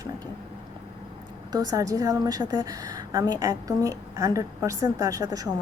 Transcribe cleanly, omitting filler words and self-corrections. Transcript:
নাকি? তো সার্জিস আলমের সাথে আমি একদমই 100% তার সাথে।